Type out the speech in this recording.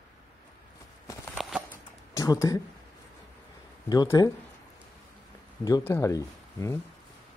両手両手両手張り。ん。